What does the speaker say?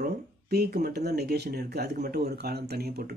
பிக்கு மட்டும்தான் நெகேஷன் இருக்குது, அதுக்கு மட்டும் ஒரு காலம் தனியாக போட்டு.